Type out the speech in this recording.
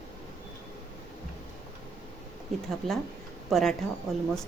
इथं आपला पराठा ऑलमोस्ट.